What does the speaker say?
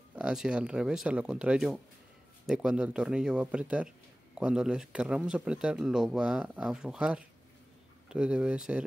hacia el revés, a lo contrario de cuando el tornillo va a apretar. Cuando le querramos apretar lo va a aflojar. Entonces debe ser.